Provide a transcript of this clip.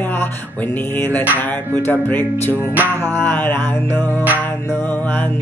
When you heal a try, put a break to my heart. I know, I know, I